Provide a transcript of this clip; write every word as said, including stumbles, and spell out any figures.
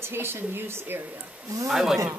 Use area. I like it.